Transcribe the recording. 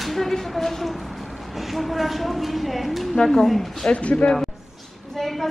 Vous avez chocolat chaud? Chocolat chaud, oui, j'ai. D'accord. Est-ce que je peux... Vous avez pas.